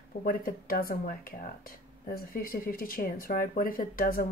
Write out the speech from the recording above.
But what if it doesn't work out? There's a 50-50 chance, right? What if it doesn't